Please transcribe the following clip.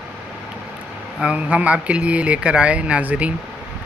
हम आपके लिए लेकर आए नाजरीन।